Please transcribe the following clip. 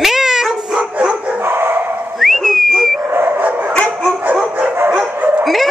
Max!